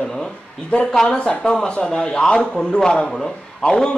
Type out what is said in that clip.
இதற்கான சட்ட மசோதா யாரு கொண்டு வராங்களோ அவங்க.